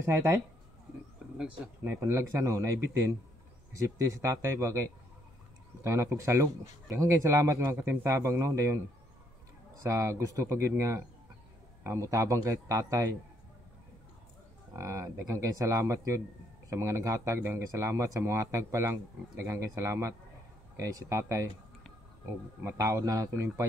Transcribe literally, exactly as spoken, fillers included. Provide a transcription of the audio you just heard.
Sa tay? Panlagsa. Nay panlagsa no, nay bitin. Safety si tatay ba kay butang na tug salog. Daghan kay salamat mga katimtabang no, dayon sa gusto pa gyud nga uh, mutabang kay tatay. Uh, daghan kay salamat yun sa mga naghatag, daghan kay salamat sa muhatag pa lang, daghan kay salamat kay si tatay ug mataod na nato ning.